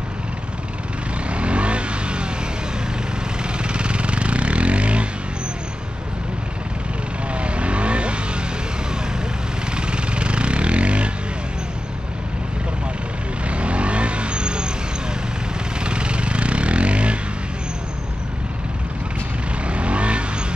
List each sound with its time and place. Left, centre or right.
1.3 s vehicle: right
3.5 s vehicle: right
7.3 s vehicle: right
9.8 s vehicle: right
13.5 s vehicle: right
15.8 s vehicle: right
19.6 s vehicle: right